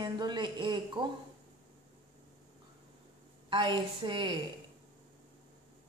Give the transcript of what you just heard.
Haciéndole eco a ese.